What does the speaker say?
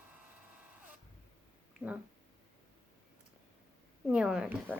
No. Nie umiem tego.